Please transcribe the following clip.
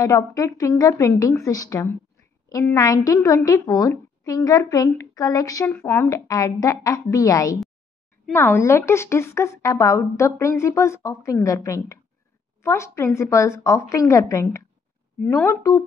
Adopted fingerprinting system. In 1924, fingerprint collection formed at the FBI. Now let us discuss about the principles of fingerprint. First principles of fingerprint. No two